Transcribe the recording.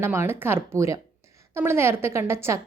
കർപ്പൂരം. നമ്മൾ നേരത്തെ കണ്ട.